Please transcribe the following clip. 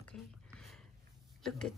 Okay. Look at.